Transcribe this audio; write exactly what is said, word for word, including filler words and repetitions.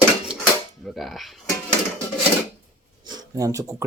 बघा, आणि आमचं कुकडे.